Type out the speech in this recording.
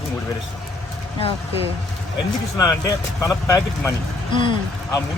3000 ఇస్తాం. ఎందుకు ఇస్తున్నా అంటే తన ప్యాకెట్ మనీ. ఆ 3.